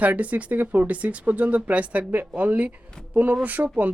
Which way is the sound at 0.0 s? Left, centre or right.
Right.